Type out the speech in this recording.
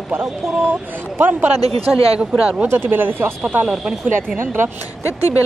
परम्परादेखि चलिआएको कुराहरू हो। जति बेलादेखि अस्पतालहरू पनि खुलेका थिएनन् र त्यति बेला।